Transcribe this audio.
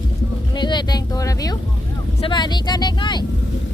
ไม่เอื้อยแต่งตัวระบิว สบายดีกันเด็กน้อย